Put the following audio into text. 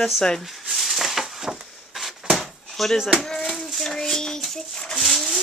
This side. What is it? John 3:16.